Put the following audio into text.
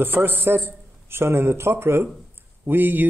The first set, shown in the top row, we